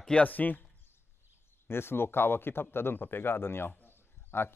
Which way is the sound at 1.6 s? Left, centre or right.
Left.